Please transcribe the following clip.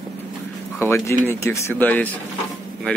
В холодильнике всегда есть.